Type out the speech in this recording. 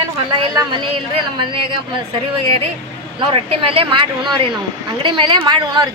ಹೊಲ ಇಲ್ಲ, ಮನೆ ಇಲ್ರಿ. ನಮ್ಮ ಮನ್ಯಾಗ ಸರಿ ಹೋಗ್ಯಾರಿ. ನಾವು ರೊಟ್ಟಿ ಮೇಲೆ ಮಾಡಿ ಉಣೋರಿ, ನಾವು ಅಂಗಡಿ ಮೇಲೆ ಮಾಡಿ ಉಣೋರಿ.